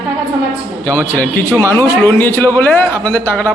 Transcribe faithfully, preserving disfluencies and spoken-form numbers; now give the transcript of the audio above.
টাকা জমাচ্ছিলাম। জমাচ্ছিলেন। কিছু মানুষ লোন নিয়েছিল বলে আপনাদের টাকাটা।